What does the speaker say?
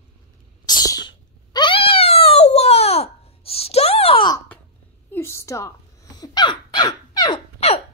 Ow! Stop! You stop.